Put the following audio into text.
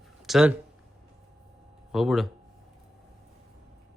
चल हो पुढं.